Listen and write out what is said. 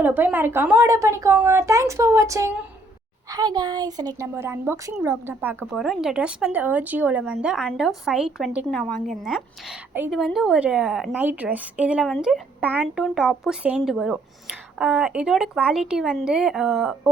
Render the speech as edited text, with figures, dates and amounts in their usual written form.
போய் மறக்காமல் ஆர்டர் பண்ணிக்கோங்க. Thanks for வாட்சிங். ஹாய் காய்ஸ், இன்றைக்கி நம்ம ஒரு அன்பாக்சிங் vlog தான் பார்க்க போகிறோம். இந்த ட்ரெஸ் வந்து அஜியோவில் வந்து அண்டர் 520க்கு நான் வாங்கியிருந்தேன். இது வந்து ஒரு நைட் ட்ரெஸ். இதில் வந்து பேண்ட்டும் டாப்பும் சேர்ந்து வரும். இதோட குவாலிட்டி வந்து